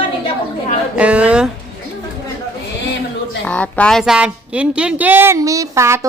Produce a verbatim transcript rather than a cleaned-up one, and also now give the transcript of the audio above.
เออ ไปไปซันกินกินกินมีปลาตัว